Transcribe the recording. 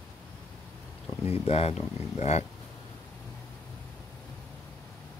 Don't need that, don't need that.